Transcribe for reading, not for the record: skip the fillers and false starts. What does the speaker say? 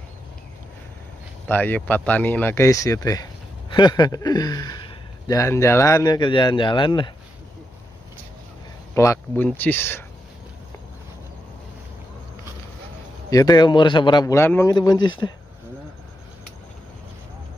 Tah ieu patani na guys ieu teh. Jalan-jalan ya, ke jalan-jalan lah. Pelak buncis. Ieu teh umur sabaraha bulan Mang itu buncis teh?